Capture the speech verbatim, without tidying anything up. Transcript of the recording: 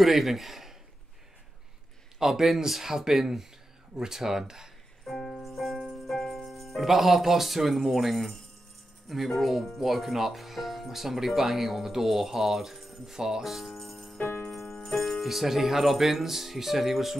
Good evening. Our bins have been returned. At about half past two in the morning, we were all woken up by somebody banging on the door hard and fast. He said he had our bins. He said he was from